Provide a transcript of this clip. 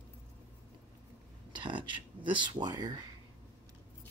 Attach this wire.